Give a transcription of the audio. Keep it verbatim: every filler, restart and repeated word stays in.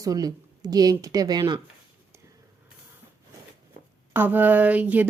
சொல்லு, என்கிட்ட வேணாம். அவ.